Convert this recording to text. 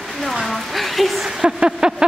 No, I walked by myself.